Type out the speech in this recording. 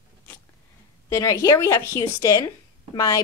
Then right here we have Houston, my